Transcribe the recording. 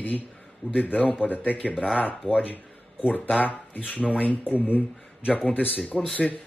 O dedão, pode até quebrar, pode cortar, isso não é incomum de acontecer. Quando você